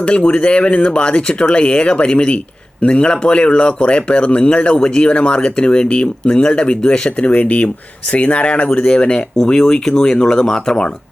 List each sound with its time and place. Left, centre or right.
0.0 s speech: left
7.3 s speech: left; by 10.9 s centre